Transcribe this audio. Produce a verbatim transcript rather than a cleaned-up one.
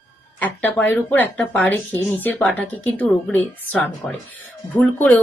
একটা পায়ের উপর একটা পা রেখে নিচের পাটাকে কিন্তু রগড়ে স্নান করে। ভুল করেও।